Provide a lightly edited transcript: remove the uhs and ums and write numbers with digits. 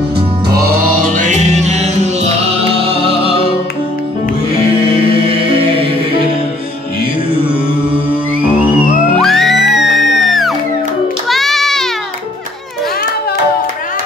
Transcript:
Falling in love with you.